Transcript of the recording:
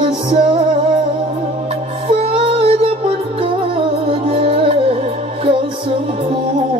Fără mâncare, ca să-mi.